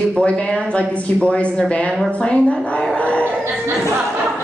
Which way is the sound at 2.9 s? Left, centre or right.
Left.